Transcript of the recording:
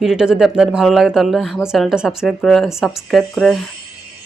ভিডিওটা যদি আপনাদের ভালো লাগে তাহলে আমার চ্যানেলটা সাবস্ক্রাইব করে।